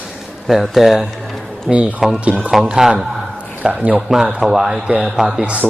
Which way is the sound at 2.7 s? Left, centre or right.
Centre.